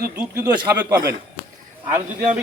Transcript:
দুধ কিন্তু সাবেক পাবেন। আর যদি আমি